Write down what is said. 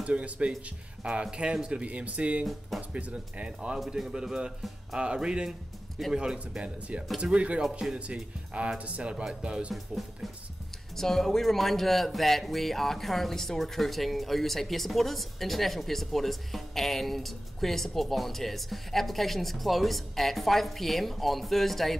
Doing a speech. Cam's going to be emceeing, Vice President, and I'll be doing a bit of a reading. You're going to be holding some banners. Yeah, it's a really great opportunity to celebrate those who fought for peace. So a wee reminder that we are currently still recruiting OUSA peer supporters, international peer supporters, and queer support volunteers. Applications close at 5 p.m. on Thursday,